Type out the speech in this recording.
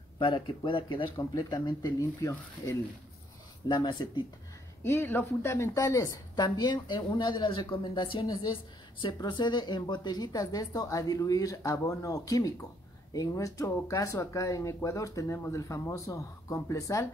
Para que pueda quedar completamente limpio la macetita. Y lo fundamental es, también una de las recomendaciones es, se procede en botellitas de esto a diluir abono químico. En nuestro caso acá en Ecuador tenemos el famoso Complesal.